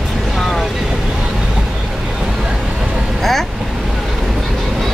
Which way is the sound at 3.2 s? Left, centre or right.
Centre.